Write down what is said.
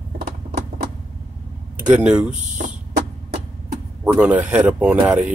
Good news. We're gonna head up on out of here.